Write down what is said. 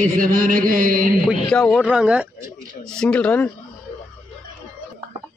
குயிக்காக ஓடுறாங்க. Single run.